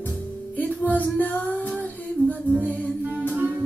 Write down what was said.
It was naughty, but then.